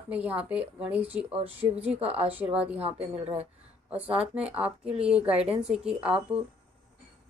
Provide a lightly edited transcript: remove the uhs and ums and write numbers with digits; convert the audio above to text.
में यहाँ पे गणेश जी और शिव जी का आशीर्वाद यहाँ पे मिल रहा है। और साथ में आपके लिए गाइडेंस है कि आप।